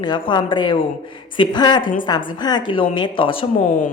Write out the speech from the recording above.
เหนือความเร็ว 15-35 กิโลเมตรต่อชั่วโมง